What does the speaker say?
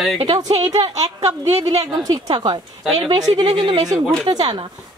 এটা হচ্ছে, এটা এক কাপ দিয়ে দিলে একদম ঠিকঠাক হয়, এর বেশি দিলে কিন্তু মেশিন ঘুরতে চায় না।